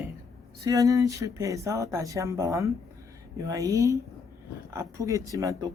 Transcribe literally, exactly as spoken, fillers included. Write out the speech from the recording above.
수연은 실패해서 다시 한번 이 아이 아프겠지만 또.